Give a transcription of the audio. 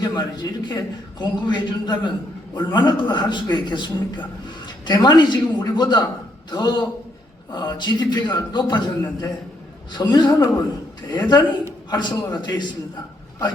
말이죠. 이렇게 공급해 준다면 얼마나 그거 할 수가 있겠습니까? 대만이 지금 우리보다 더 GDP가 높아졌는데 섬유산업은 대단히 활성화가 되어 있습니다.